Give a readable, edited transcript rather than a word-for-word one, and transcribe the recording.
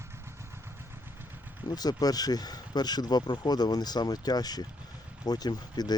Ну, це перші два проходи, вони саме тяжчі. Потім піде.